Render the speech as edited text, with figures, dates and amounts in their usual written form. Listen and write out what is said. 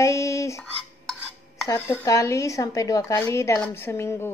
Satu kali sampai dua kali dalam seminggu.